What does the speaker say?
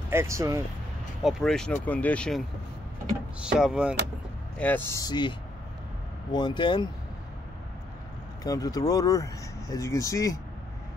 Excellent operational condition Savant SC110. Comes with the rotor, as you can see.